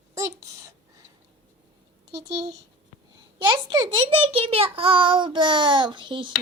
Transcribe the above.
Üç. Dedi. Yaşlı dede gibi aldım.